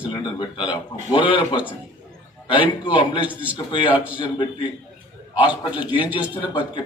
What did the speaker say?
Cylinder పెట్టాలి. అప్పుడు ఘోరమైన పరిస్థితి. టైంకు అంబులెన్స్ తీసుకుపోయి ఆక్సిజన్ పెట్టి హాస్పిటల్ జాయిన్ చేస్తేనే బతికే.